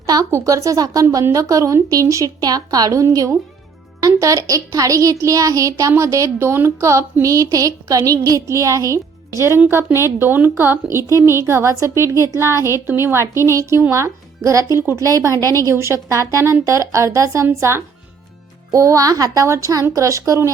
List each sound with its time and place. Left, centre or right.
0.0 s a woman's voice: right
8.4 s a woman's voice: right
18.7 s a woman's voice: right